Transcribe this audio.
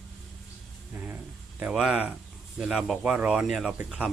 นะฮะแต่ว่าเวลาบอกว่าร้อนเนี่ยเราไปคลำ